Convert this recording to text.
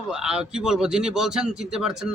কি বলবো, যিনি বলছেন চিনতে পারছেন।